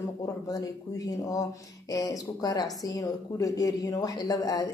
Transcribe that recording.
Qurux badan ay ku yihiin oo isku kaa raacsan yihiin oo ku dheerdheer yihiin oo wax cilada.